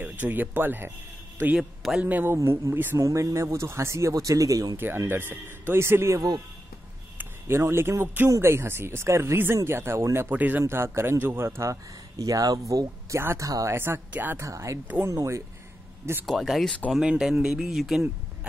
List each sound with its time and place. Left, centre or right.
0.0 s speech: right
1.6 s a man's voice: centre
2.0 s a man's voice: right
2.3 s speech: right
3.0 s speech: right
4.7 s speech: right
7.4 s speech: right
10.3 s a man's voice: right
10.6 s speech: right
13.7 s a man's voice: right
14.4 s speech: right
16.3 s speech: centre